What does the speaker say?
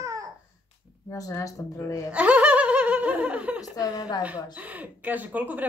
Može nešto prelijepo. Što ne daj Bože. Kaže, koliko vremena